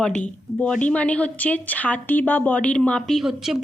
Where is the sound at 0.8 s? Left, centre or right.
Left.